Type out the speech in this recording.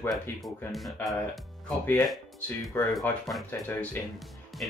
Where people can copy it to grow hydroponic potatoes in